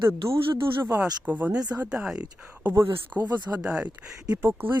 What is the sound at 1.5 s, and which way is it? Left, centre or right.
Speech, right.